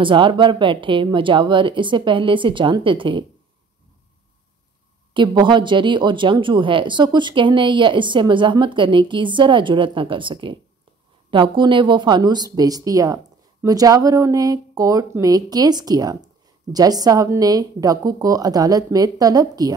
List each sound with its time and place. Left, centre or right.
0.0 s speech: centre
5.1 s speech: centre